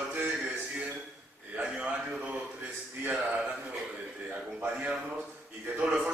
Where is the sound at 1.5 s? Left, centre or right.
Right.